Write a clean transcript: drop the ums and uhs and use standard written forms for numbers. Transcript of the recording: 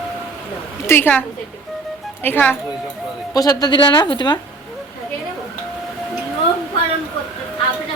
তুই খা, এই খা। প্রসাদটা দিলা না প্রতিমা? নিয়ম পালন করতে।